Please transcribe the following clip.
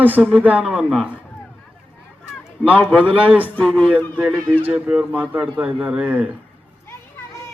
ಸಂವಿಧಾನವನ್ನ ನಾವು ಬದಲಾಯಿಸ್ತೀವಿ ಅಂತೇಳಿ ಬಿಜೆಪಿಯವರು ಮಾತಾಡ್ತಾ ಇದ್ದಾರೆ.